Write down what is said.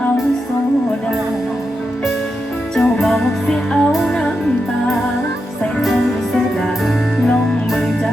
วโซดา เจ้าบอกสิเอาน้ำตา ใส่แทนโซดาลองเบิ่งจั